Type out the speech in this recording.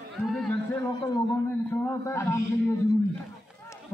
क्योंकि घर से लोकल लोगों ने निकलना होता है काम के लिए जरूरी।